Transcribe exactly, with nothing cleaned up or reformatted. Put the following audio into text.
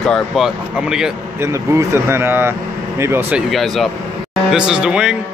Car, but I'm gonna get in the booth and then uh, maybe I'll set you guys up. This is the wing.